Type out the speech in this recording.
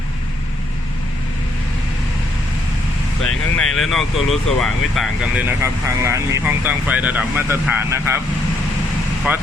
แสงข้างในและนอกตัวรถสว่างไม่ต่างกันเลยนะครับ ทางร้านมีห้องตั้งไฟระดับมาตรฐานนะครับ เพราะ